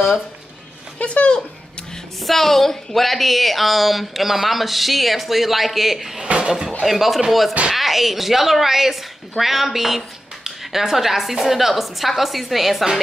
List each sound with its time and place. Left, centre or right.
0.9 s speech: left
2.1 s speech: centre
6.2 s speech: right
6.8 s speech: centre